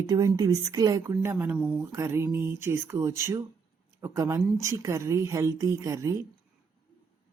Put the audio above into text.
ఎటువంటి విస్క్ లేకుండా మనము కర్రీని చేసుకోవచ్చు. ఒక మంచి curry, healthy curry.